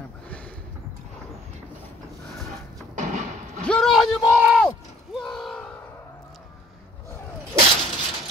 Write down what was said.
Джеронимо!